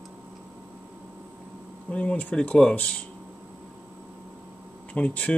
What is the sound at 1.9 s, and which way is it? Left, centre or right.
Speech, centre.